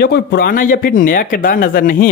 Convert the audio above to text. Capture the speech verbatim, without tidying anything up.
या कोई पुराना या फिर नया किरदार नजर नहीं।